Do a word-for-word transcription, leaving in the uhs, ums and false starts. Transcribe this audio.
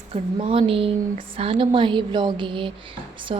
Good morning, Sanu Mahi ವ್ಲಾಗಿಗೆ. So.